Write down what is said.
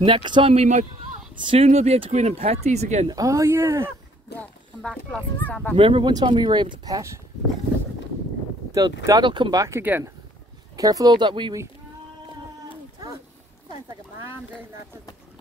Next time we might, soon we'll be able to go in and pet these again. Oh yeah. Yeah, come back, Blossom, stand back. Remember one time we were able to pet? That'll come back again. Careful all that wee wee. Sounds like a man doing that, doesn't it?